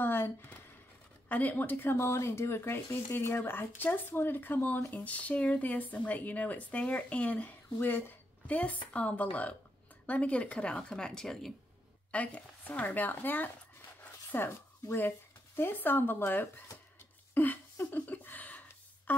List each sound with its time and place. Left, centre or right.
0.0 s a sound: left
1.3 s speech: left
2.0 s a woman's voice: left; by 11.5 s centre
12.1 s a woman's voice: left
17.3 s a sound: left
19.1 s music: left